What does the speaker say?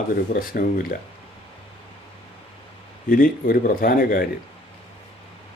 യാതൊരു പ്രശ്നവുമില്ല. ഇനി ഒരു പ്രധാന കാര്യം.